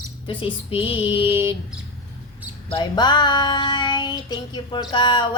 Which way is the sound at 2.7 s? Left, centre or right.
Centre.